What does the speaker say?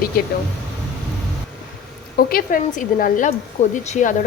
கொதிக்கட்டும். Okay friends, இது நல்லா கொதிச்சு அதோட